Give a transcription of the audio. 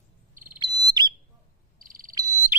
(no speech)